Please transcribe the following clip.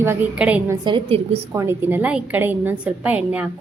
ಇವಾಗ ಈ ಕಡೆ ಇನ್ನೊಂದ್ಸರಿ ತಿರುಗಿಸ್ಕೊಂಡಿದ್ದೀನಲ್ಲ, ಈ ಕಡೆ ಇನ್ನೊಂದು ಸ್ವಲ್ಪ ಎಣ್ಣೆ.